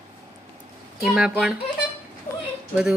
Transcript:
એમાં પણ બધું.